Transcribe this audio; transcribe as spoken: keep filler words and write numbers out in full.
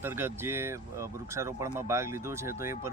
અંતર્ગત જે અ, વૃક્ષારોપણમાં ભાગ લીધો છે, તો એ પર.